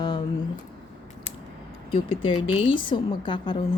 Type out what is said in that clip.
Jupiter Day. So magkakaroon.